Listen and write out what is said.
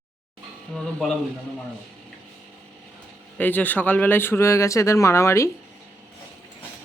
বলা বলি না, আমরা মারামারি। এই যে সকালবেলায় শুরু হয়ে গেছে এদের মারামারি।